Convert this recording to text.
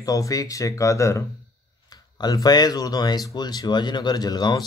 Taufiq Sheikh Kader, Alfaiz Urdu high school, Shivajinagar, Jalgaon.